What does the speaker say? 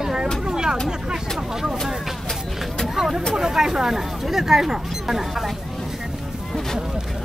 不重要，你得看是个好豆丝儿。你看我这布都干爽呢，绝对干爽。来。